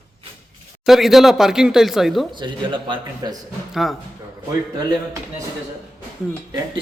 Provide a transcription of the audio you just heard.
Sir, ಇದೆಲ್ಲ parking ಟೈಲ್ಸಾ ಇದು? Sir, ಇದೆಲ್ಲ parking tiles. Full 12 mm thickness ಇದೆ ಸರ್. 10.